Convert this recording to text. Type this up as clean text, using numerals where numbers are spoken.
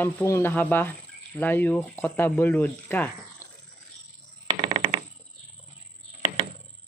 Kampung Nahabah, Layuh, Kota Belud kah.